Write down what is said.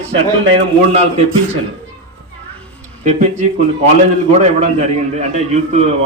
షర్ట్లు నేను 3-4 తెప్పించాను. తెప్పించి కొన్ని కాలేజీలు కూడా ఇవ్వడం జరిగింది. అంటే యూత్.